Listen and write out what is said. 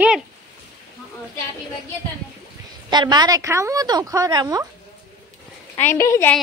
ઘેર. ચા પીવા ગયા તા ને. તાર બારે ખાવું તો ખવડાવું. અહીં બેસી જાય.